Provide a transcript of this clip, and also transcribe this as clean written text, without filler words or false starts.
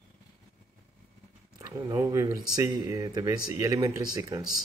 Now we will see the basic elementary signals.